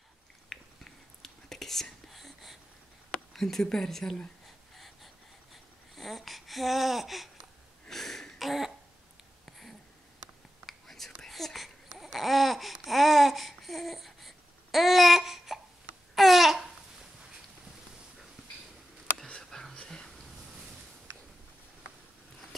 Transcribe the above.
Vaata, kes see on. On sõber seal või? On sõber seal? Ta sõber on see.